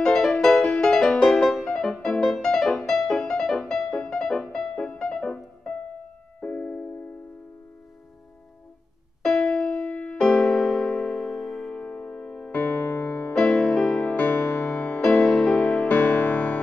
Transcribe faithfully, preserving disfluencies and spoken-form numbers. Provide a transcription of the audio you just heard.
(no speech)